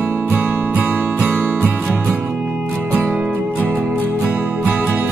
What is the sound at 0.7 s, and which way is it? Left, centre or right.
Music, right.